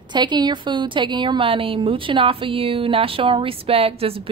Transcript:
Taking your food, taking your money, mooching off of you, not showing respect, just